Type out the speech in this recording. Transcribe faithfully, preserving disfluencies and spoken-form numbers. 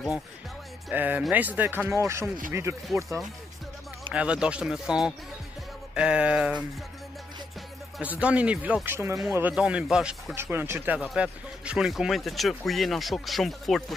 Bon, e, nëse dhe kanë marrë shumë video të forta, edhe do shtë me thonë, e, nëse doni një vlog kështu me mua edhe doni bashkë kur të shkojnë në qytet apet, shkruani në komente që ku jena, shok, shumë fort po.